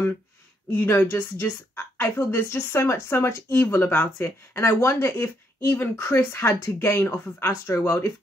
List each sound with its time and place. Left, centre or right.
0.7 s a woman's voice: left